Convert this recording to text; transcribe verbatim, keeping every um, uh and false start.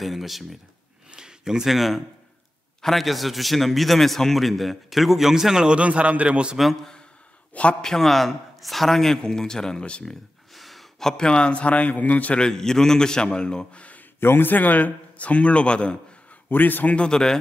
되는 것입니다. 영생은 하나님께서 주시는 믿음의 선물인데 결국 영생을 얻은 사람들의 모습은 화평한 사랑의 공동체라는 것입니다. 화평한 사랑의 공동체를 이루는 것이야말로 영생을 선물로 받은 우리 성도들의